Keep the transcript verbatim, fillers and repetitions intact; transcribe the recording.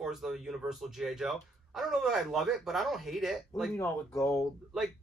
Is the Universal G I. Joe. I don't know that I love it, but I don't hate it. Like, What do you mean all the gold? Like.